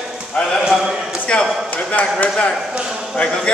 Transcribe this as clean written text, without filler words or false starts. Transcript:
All right, let him up. Let's go. Right back, right back. All right, go get.